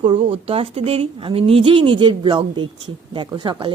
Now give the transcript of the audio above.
করবো, ওর তো আসতে দেরি, আমি নিজেই নিজের ব্লগ দেখছি। দেখো সকালে।